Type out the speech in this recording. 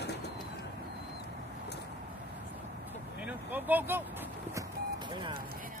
Go, go, go. Buena.